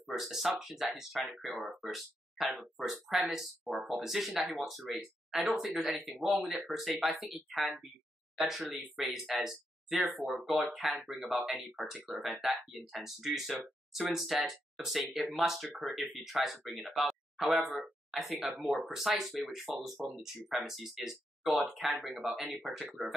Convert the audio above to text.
First assumptions that he's trying to create, or a first kind of a first premise or a proposition that he wants to raise. And I don't think there's anything wrong with it per se, but I think it can be betterly phrased as, therefore, God can bring about any particular event that he intends to do so. So instead of saying it must occur if he tries to bring it about, however, I think a more precise way, which follows from the two premises, is God can bring about any particular event.